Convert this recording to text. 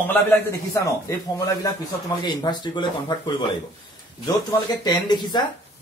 ফৰ্মুলাবিলাক যে দেখিছা ন, এই ফৰ্মুলাবিলাক পিছত তোমালোকে ইনভাৰ্চ ট্ৰিগলৈ কনভাৰ্ট কৰিব লাগিব। য'ত তোমালোকে টেন দেখিছা।